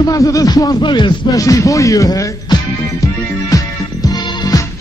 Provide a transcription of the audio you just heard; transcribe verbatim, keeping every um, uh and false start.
Master, this one's very especially for you, hey.